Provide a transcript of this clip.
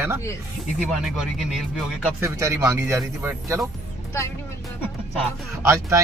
है ना? Yes. इसी बहाने गौरी के नेल्स भी हो गए। कब से बेचारी मांगी जा रही थी, बट चलो टाइम नहीं मिल रहा था। हाँ, आज टाइम।